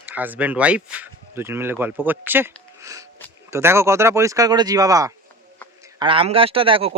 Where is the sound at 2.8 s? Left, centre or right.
Centre.